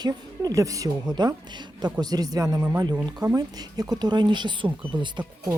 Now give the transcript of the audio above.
Ну, для всього, да? Також з різдвяними малюнками, як ото раніше сумки були з такого.